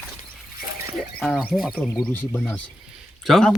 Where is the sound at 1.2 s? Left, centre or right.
Centre.